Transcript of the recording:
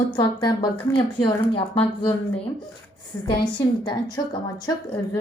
Mutfakta bakım yapıyorum. Yapmak zorundayım. Sizden şimdiden çok ama çok özür.